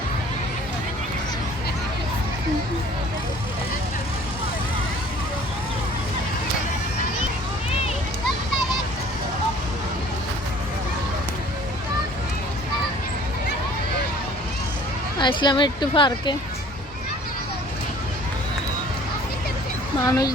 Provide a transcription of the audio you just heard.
আসলাম একটু পার্কে, মানুষ।